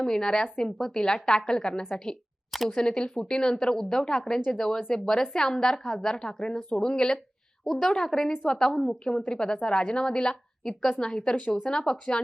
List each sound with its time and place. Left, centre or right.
0.0 s a woman's voice: centre
7.7 s a woman's voice: centre
11.3 s speech: left
11.6 s speech: centre